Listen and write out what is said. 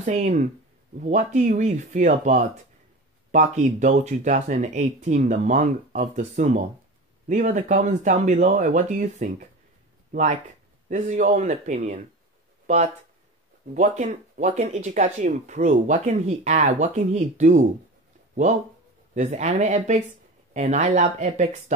Saying, what do you really feel about Baki-Dou 2018, the manga of the sumo? Leave the comments down below and what do you think? Like, this is your own opinion. But what can Ichikachi improve? What can he add? What can he do? Well, there's Anime Epics, and I love epic stuff.